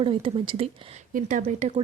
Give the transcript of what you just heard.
అయితే మంచిది. ఇంటా బయట కూడా.